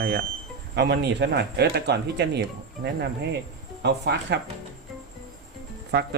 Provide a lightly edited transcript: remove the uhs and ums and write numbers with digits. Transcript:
อะเอามาหนีบซะหน่อย เออแต่ก่อนที่จะหนีบแนะนำให้เอาฟักครับ ฟักตัว